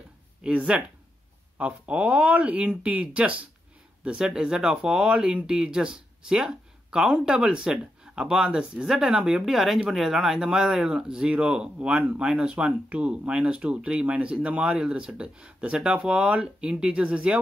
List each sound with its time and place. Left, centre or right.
0.4 s speech: centre